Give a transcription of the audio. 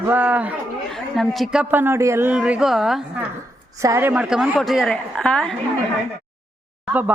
ನಮ್ಮ ಚಿಕ್ಕಪ್ಪ ನೋಡಿ, ಎಲ್ರಿಗೂ ಸ್ಯಾರಿ ಮಾಡ್ಕೊಂಬಂದು ಕೊಟ್ಟಿದ್ದಾರೆ. ಆ.